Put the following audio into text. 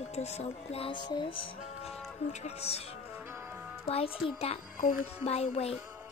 With the sunglasses. Why is he not going my way?